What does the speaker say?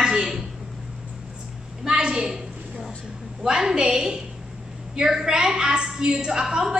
Imagine, one day, your friend asks you to accompany